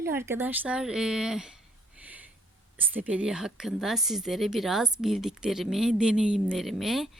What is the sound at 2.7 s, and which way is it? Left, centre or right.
Speech, centre.